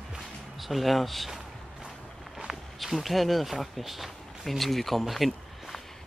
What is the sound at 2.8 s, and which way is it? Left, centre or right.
Speech, centre.